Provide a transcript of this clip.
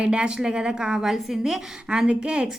డాష్లే కదా కావాల్సింది, అందుకే ఎక్స్.